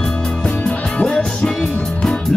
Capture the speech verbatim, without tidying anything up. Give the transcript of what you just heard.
Well, she.